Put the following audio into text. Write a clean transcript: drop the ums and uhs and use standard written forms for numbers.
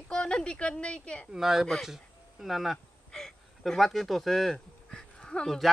कोनो दिक्कत नहीं के। ना ये बच्ची, ना ना, एक बात कही तो से तू जा।